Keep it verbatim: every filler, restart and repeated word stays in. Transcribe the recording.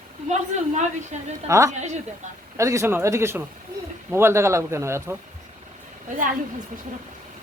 তোমার না বিশ্বাস হয় হ্যাঁ? তাহলে এসে দেখা। এদিকে শোনো, এদিকে শোনো, মোবাইল দেখা লাগবে কেন এত? ওই যে আলু ভাজবো, সরো।